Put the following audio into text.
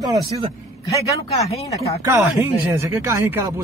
Dona Cida. Carregando o carrinho na cacunda. Carrinho, gente, aquele carrinho que ela